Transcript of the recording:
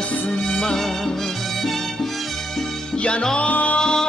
Más. Ya no.